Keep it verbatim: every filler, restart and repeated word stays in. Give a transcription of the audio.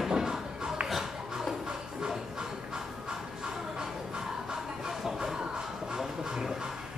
少玩一个，少玩一个。